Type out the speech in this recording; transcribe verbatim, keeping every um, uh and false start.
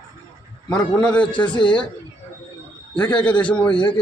మనకు ఉన్నది వచ్చేసి ఏకైక దేశము ఏక.